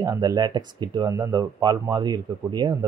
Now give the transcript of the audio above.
அந்த லேட்டெக்ஸ் கிட்டு வந்து அந்த பால் மாதிரி இருக்கக்கூடிய அந்த